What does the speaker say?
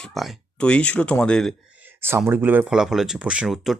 পায়। তো এই ছিল তোমাদের সামরিক বিপ্লবের ফলাফলের যে প্রশ্নের উত্তর।